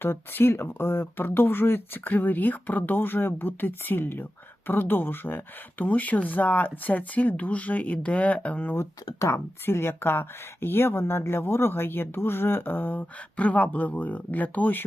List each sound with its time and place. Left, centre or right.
0.0 s a woman's voice: left
9.3 s a woman's voice: left
13.3 s speech: left